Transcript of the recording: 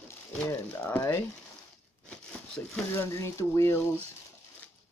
And I just like put it underneath the wheels.